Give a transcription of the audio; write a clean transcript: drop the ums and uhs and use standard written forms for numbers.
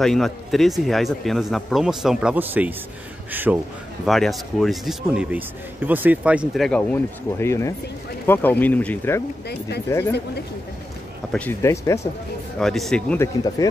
Saindo a R$ 13 apenas na promoção pra vocês. Show! Várias cores disponíveis. E você faz entrega a ônibus, correio, né? Sim. Qual que é o mínimo de entrega? 10 peças de segunda a quinta. A partir de 10 peças? Ó, de segunda a quinta-feira?